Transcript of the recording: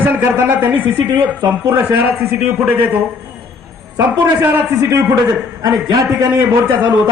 करताना त्यांनी सीसीटीव्ही, संपूर्ण शहरात सीसीटीव्ही फुटेज येतो, संपूर्ण शहरात सीसीटीव्ही फुटेज येतो आणि ज्या ठिकाणी हे मोर्चा चालू होता.